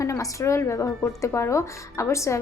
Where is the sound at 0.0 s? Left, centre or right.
Left.